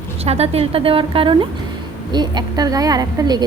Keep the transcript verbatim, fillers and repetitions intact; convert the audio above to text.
সাদা তেলটা দেওয়ার কারণে এই একটার গায়ে আর একটা লেগে।